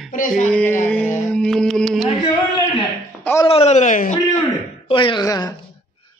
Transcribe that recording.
परेशान करा करे।